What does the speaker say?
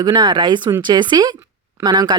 అడుగున రైస్ ఉంచేసి మనం.